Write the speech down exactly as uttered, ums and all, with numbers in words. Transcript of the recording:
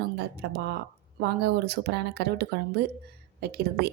உங்கள் பிரபா. வாங்க, ஒரு சூப்பரான கருவாட்டு குழம்பு வைக்கிறது.